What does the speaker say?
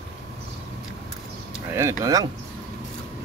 Ayan, ito na lang.